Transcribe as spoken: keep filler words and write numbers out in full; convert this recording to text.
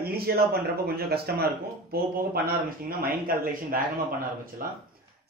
இனிஷியலாக பண்ணுறப்ப கொஞ்சம் கஷ்டமாக இருக்கும். போக போக பண்ண ஆரம்பிச்சிட்டிங்கன்னா மைண்ட் கால்குலேஷன் வேகமாக பண்ண ஆரம்பிச்சிடலாம்.